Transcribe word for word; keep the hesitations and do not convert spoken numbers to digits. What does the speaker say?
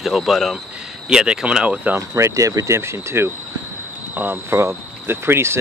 Though, but um, yeah, they're coming out with um Red Dead Redemption two, um, for uh, the pretty.